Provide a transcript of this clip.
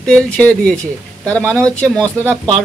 তেল ছেড়ে দিয়েছে, তার মানে হচ্ছে মশলাটা।